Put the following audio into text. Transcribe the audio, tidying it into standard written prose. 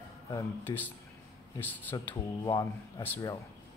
And this is set to 1 as well.